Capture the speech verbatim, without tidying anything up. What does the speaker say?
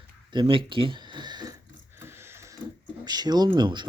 Demek ki bir şey olmuyormuş.